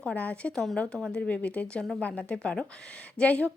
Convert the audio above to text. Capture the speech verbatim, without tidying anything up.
করা আছে, তোমরাও তোমাদের বেবিদের জন্য বানাতে পারো। যাই হোক।